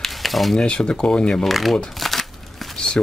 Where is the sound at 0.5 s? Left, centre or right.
Left.